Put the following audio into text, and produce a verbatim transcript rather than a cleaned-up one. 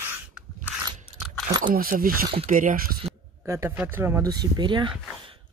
Acum să vin și cu peria așa. Gata, fraților, am adus și peria.